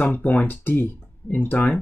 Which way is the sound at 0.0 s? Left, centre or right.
Left.